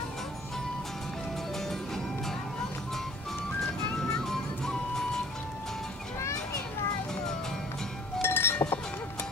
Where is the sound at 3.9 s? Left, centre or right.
Centre.